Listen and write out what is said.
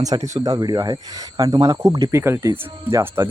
साठी सुद्धा व्हिडिओ आहे, कारण तुम्हाला खूप डिफिकल्टीज ज्या असतात.